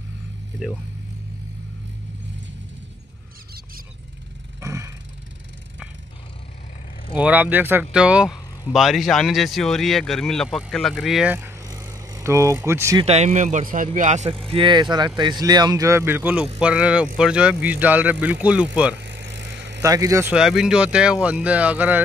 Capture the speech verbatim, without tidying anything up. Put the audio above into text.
ये देखो, और आप देख सकते हो बारिश आने जैसी हो रही है, गर्मी लपक के लग रही है, तो कुछ ही टाइम में बरसात भी आ सकती है ऐसा लगता है। इसलिए हम जो है बिल्कुल ऊपर ऊपर जो है बीज डाल रहे हैं, बिल्कुल ऊपर, ताकि जो सोयाबीन जो होते हैं वो अंदर अगर।